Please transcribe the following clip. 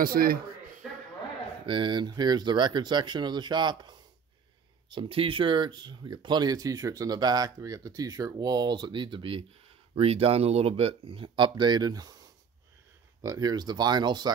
And here's the record section of the shop. Some t-shirts. We got plenty of t-shirts in the back. We got the t-shirt walls that need to be redone a little bit, updated. But here's the vinyl section.